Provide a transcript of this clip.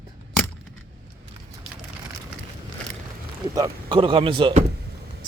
일단 걸어가면서.